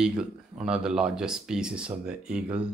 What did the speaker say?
Eagle, one of the largest species of the eagle.